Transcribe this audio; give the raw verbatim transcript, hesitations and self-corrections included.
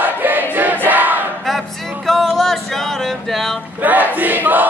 Came to town. Pepsi Cola shut him down. Pepsi Cola.